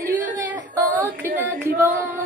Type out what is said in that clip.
るね、大きな希望。